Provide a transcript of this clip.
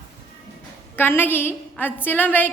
Kannagi அச்சிலம்பை.